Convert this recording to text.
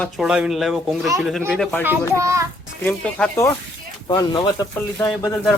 છોડાવીને લાવ્યો. કોંગ્રેચ્યુલેશન કહી દે. Party party ice cream તો ખાતો, પણ નવા ચપ્પલ લીધા એ બદલ તારા.